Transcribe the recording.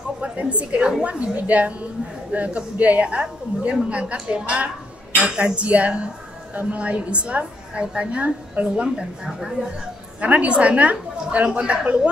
Kompetensi keilmuan di bidang kebudayaan, kemudian mengangkat tema kajian Melayu Islam kaitannya peluang dan tantangan. Karena di sana dalam konteks peluang.